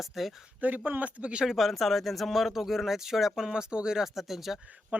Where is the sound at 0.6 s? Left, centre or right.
Right.